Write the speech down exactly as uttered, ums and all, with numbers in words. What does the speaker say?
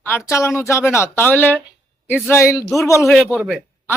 আর চালানো যাবে না, তাহলে ইসরায়েল দুর্বল হয়ে পড়বে।